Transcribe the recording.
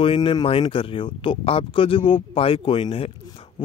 Coin mine कर रहे हो तो आपका जो वो पाई कॉइन है।